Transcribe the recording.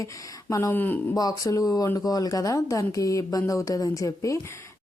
మనం బాక్సులు వండుకోవాలి కదా, దానికి ఇబ్బంది అవుతుంది అని చెప్పి.